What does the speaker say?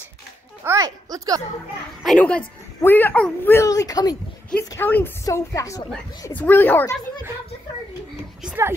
All right, let's go. I know, guys, we are really coming. He's counting so fast right now. It's really hard. Doesn't even count to 30. He's not.